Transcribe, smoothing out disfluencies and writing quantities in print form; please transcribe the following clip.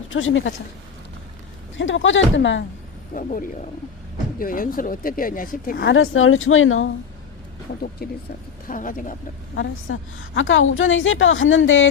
조심히 가자. 핸드폰 꺼져 있더만. 꺼버려. 저 연수를 어떻게 하냐 시댁. 알았어. 얼른 주머니 넣어. 도둑질 있어. 다 가져가 버려. 알았어. 아까 오전에 이세빠가 갔는데.